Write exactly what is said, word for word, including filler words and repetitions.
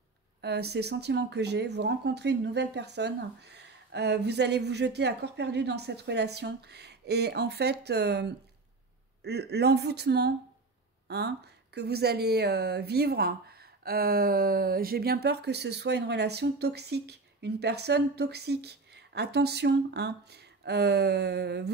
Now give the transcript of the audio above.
Euh, c'est le sentiment que j'ai. Vous rencontrez une nouvelle personne. Euh, vous allez vous jeter à corps perdu dans cette relation. Et en fait, euh, l'envoûtement, hein, que vous allez euh, vivre, euh, j'ai bien peur que ce soit une relation toxique, une personne toxique. Attention, hein, euh, vous